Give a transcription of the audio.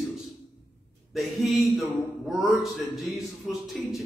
They heed the words that Jesus was teaching.